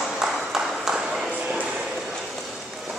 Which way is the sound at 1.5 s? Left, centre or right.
Centre.